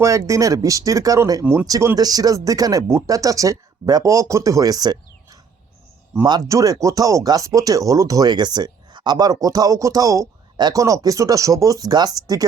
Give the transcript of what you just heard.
কয়েকদিনের বৃষ্টির কারণে মুন্সিগঞ্জের সিরাজদিখানে ভুট্টা চাষে ব্যাপক ক্ষতি হয়েছে। মাঠ জুড়ে কোথাও গাছ পচে হলুদ হয়ে গেছে, আবার কোথাও কোথাও এখনও কিছুটা সবুজ গাছ টিকে।